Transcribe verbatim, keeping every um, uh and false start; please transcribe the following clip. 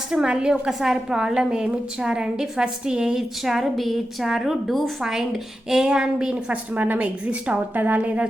First మళ్ళీ ఒకసారి problem ఏమి ఇచ్చారండి? ఫస్ట్ ఏ ఇచ్చారు, బి ఇచ్చారు. Do find A and బిని first మనం ఎగ్జిస్ట్ అవుతుందా లేదా.